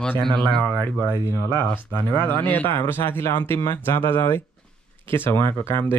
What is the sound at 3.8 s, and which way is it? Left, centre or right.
Speech, left.